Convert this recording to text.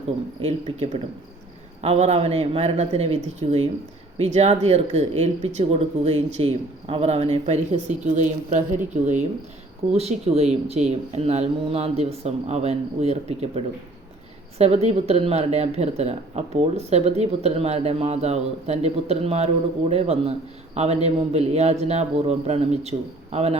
ഏൽപ്പിക്കപ്പെടും. അവർ അവനെ മരണത്തിന് വിധിക്കുകയും വിജാതീയർക്ക് ഏൽപ്പിച്ചു കൊടുക്കുകയും ചെയ്യും. അവർ അവനെ പരിഹസിക്കുകയും പ്രഹരിക്കുകയും ക്രൂശിക്കുകയും ചെയ്യും. എന്നാൽ മൂന്നാം ദിവസം അവൻ ഉയിർപ്പിക്കപ്പെടും. സെബദീപുത്രന്മാരുടെ അഭ്യർത്ഥന. അപ്പോൾ സെബദീപുത്രന്മാരുടെ മാതാവ് തന്റെ പുത്രന്മാരോടുകൂടെ വന്ന് അവന്റെ മുമ്പിൽ യാചനാപൂർവം പ്രണമിച്ചു. അവൻ.